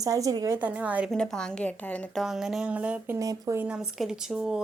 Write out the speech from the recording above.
സംസാരിച്ചിരിക്കവേ തന്നെ മഗ്‌രിബിന്റെ ബാങ്ക് കേട്ടായിരുന്നു കേട്ടോ. അങ്ങനെ ഞങ്ങൾ പിന്നെ പോയി നമസ്കരിച്ചു.